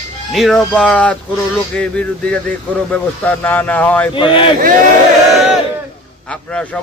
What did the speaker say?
নিরপরাধ কোনো লোকের বিরুদ্ধে যাতে কোনো ব্যবস্থা না হয়। আপনারা সবাই।